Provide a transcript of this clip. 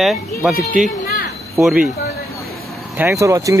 है 164 भी। Thanks for watching.